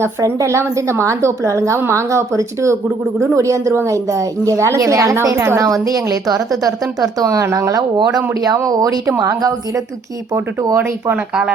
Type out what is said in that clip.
என் ஃப்ரெண்டெல்லாம் வந்து இந்த மாந்தோப்பில் வழங்காமல் மாங்காவை பொறிச்சிட்டு குடு குடு குடுன்னு ஒடியாந்துருவாங்க. இங்கே வேலை செய்கிற அண்ணா வந்து எங்களை துரத்து துரத்துன்னு துரத்துவாங்க. நாங்களாம் ஓட முடியாமல் ஓடிட்டு மாங்காவை கீழே தூக்கி போட்டுட்டு ஓடி போன காலம்.